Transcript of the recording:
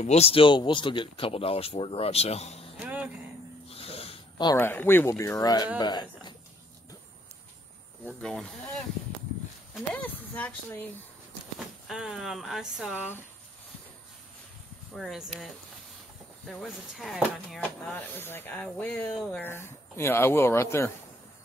We'll still get a couple dollars for it, garage sale. Okay. All right, we will be right back. We're going. Okay. And this is actually, I saw, where is it? There was a tag on here. I thought it was like, I will, or... Yeah, I will, right there.